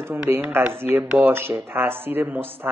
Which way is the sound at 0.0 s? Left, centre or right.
Right.